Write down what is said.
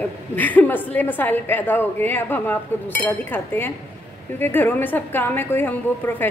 मसले मसाइल पैदा हो गए हैं। अब हम आपको दूसरा दिखाते हैं, क्योंकि घरों में सब काम है, कोई हम वो प्रोफेशनल।